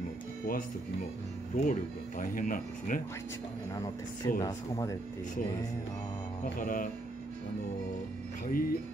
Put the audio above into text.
も壊す時も労力が大変なんですね。一番上のあのてっぺんのあそこまでっていうね。そうです。だから買い。